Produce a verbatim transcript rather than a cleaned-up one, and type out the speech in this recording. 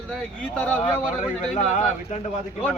ಈ ತರ ಅವ್ಯವಹಾರಗಳು ಇವೆಲ್ಲ ನಡೆಯಂಗಿಲ್ಲ ಸರ್. ವಿತಂಡವಾದಕ್ಕೆ.